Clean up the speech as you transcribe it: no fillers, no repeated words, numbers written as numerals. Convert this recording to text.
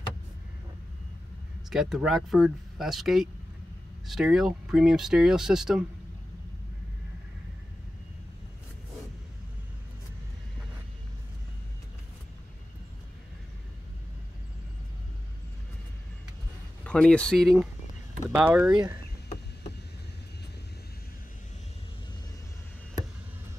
It's got the Rockford Fosgate stereo, premium stereo system. Plenty of seating in the bow area.